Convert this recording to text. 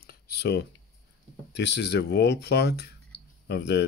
So this is the wall plug of the